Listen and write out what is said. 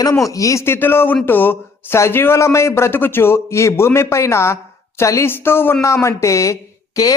దినము ఈ స్థితిలో ఉంటూ సజీవులమై బ్రతుకుచు ఈ భూమిపైన చలిస్తూ ఉన్నామంటే.